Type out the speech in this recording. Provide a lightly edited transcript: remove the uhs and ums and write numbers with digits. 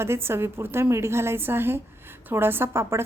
मध्ये चवीपुरतं मीठ घालायचं आहे. थोडासा पापड.